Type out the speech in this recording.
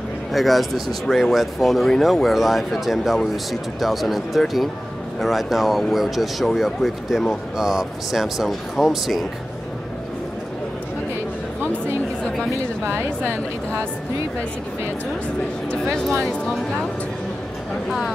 Hey guys, this is Ray with Phone Arena. We're live at MWC 2013, and right now I will just show you a quick demo of Samsung HomeSync. Okay, HomeSync is a family device and it has three basic features. The first one is HomeCloud.